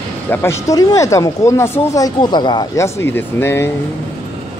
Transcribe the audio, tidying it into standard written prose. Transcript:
やっぱ一人前やったらもうこんな惣菜買うたが安いですね。